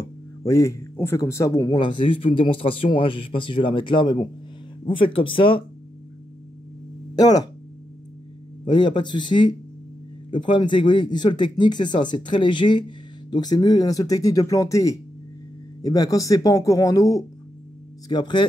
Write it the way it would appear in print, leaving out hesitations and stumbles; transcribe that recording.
Vous voyez, on fait comme ça. Bon là, c'est juste pour une démonstration, hein, je sais pas si je vais la mettre là, mais bon. Vous faites comme ça. Et voilà. Vous voyez, il n'y a pas de souci. Le problème, c'est que vous voyez, une seule technique, c'est ça. C'est très léger. Donc c'est mieux, la seule technique de planter. Et bien, quand c'est pas encore en eau, parce qu'après,